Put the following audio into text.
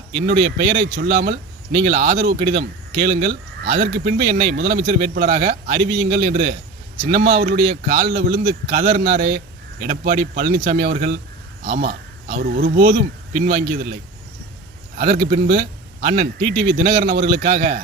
என்னுடைய பெயரை சொல்லாமல் நீங்கள் ஆதரவு கடிதம் கேளுங்கள், அதற்கு பின்பு என்னை முதலமைச்சர் வேட்பாளராக அறிவியுங்கள் என்று சின்னம்மா அவர்களுடைய காலில் விழுந்து கதறினாரே எடப்பாடி பழனிசாமி அவர்கள். ஆமாம், அவர் ஒருபோதும் பின்வாங்கியதில்லை. அதற்கு பின்பு அண்ணன் டிடிவி தினகரன் அவர்களுக்காக